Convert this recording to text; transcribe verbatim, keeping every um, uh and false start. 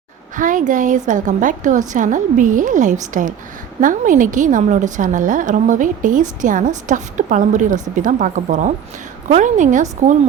Hi guys, welcome back to our channel B A Lifestyle. நாம் இன்றைக்கி நம்மளோட சேனலில் ரொம்பவே டேஸ்டியான ஸ்டஃப்டு பழம்புரி ரெசிபி தான் பார்க்க போகிறோம். குழந்தைங்க ஸ்கூல்.